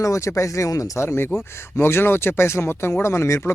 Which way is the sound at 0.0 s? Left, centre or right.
Left.